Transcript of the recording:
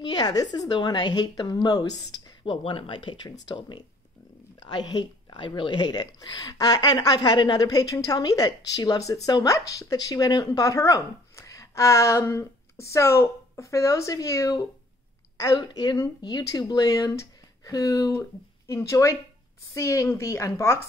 Yeah, this is the one I hate the most. Well, one of my patrons told me. I really hate it. And I've had another patron tell me that she loves it so much that she went out and bought her own. So for those of you out in YouTube land who enjoyed seeing the unboxing,